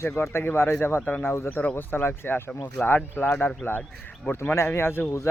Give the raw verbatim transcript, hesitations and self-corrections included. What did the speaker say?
ঘর থেকে বার হইতে পারতাম না, উজাতর অবস্থা লাগছে। আসাম ফ্লাড, ফ্লাড আর ফ্লাড। বর্তমানে আমি আছি। হুজা।